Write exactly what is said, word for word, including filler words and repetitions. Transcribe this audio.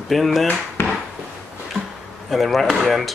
Bin there. And then right at the end,